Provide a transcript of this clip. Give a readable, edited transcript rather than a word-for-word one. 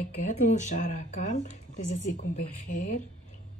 المشاركة، جزاكم بخير.